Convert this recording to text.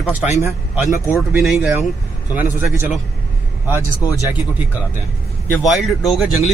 पास time है, आज मैं कोर्ट भी नहीं गया हूँ, तो मैंने सोचा कि चलो आज इसको जैकी को ठीक कराते हैं। ये वाइल्ड डॉग है, जंगली।